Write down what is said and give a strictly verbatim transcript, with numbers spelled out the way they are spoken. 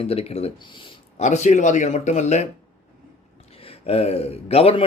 அமைந்திருக்கிறது. அரசியல்வாதிகள் மட்டுமல்ல, கவர்மெண்ட்.